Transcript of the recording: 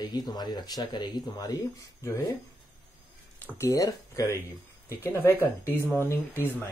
तुम्हारी रक्षा करेगी, तुम्हारी जो है केयर करेगी, ठीक है ना। Waken 'tis morning 'tis.